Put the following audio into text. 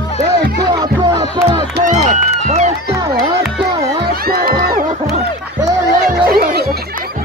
Ei, toa, toa, toa, toa. Ei, toa, toa, toa. Ei, ei, ei.